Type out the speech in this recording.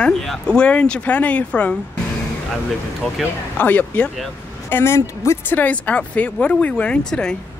Yeah. Where in Japan are you from? I live in Tokyo. Oh, yep. Yep. And then with today's outfit, what are we wearing today?